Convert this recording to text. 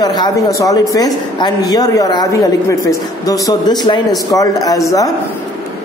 Are having a solid phase and here you are having a liquid phase. So this line is called as a